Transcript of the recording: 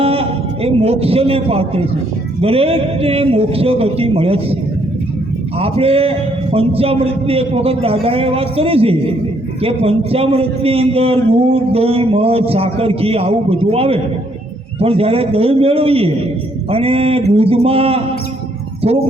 એ મોક્ષને પાત્ર છે. દરેકને મોક્ષ ગતિ મળે છે. આપણે પંચામૃતની એક વખત દાદાએ વાત કરી છે કે પંચામૃતની અંદર દૂધ, દહીં, મધ, સાકર, ઘી આવું બધું આવે, પણ જ્યારે દહીં મેળવીએ અને દૂધમાં થોડુંક